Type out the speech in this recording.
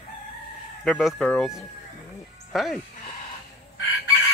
They're both girls. Hey.